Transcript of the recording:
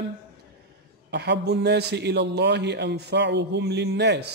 أحب الناس إلى الله أنفعهم للناس.